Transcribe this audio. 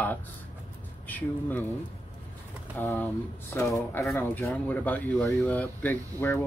Fox, Chu Moon. So I don't know, John, what about you? Are you a big werewolf?